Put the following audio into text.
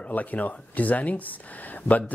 like, you know, designings. But